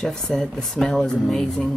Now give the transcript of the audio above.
Chef said the smell is amazing.